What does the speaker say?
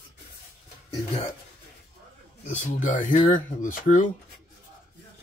You've got this little guy here with a screw.